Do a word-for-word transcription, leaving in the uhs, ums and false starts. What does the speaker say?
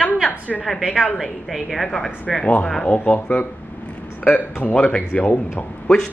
今日算係比較離地嘅一個 experience 哇！啦。我覺得誒同我哋平時好唔同，which。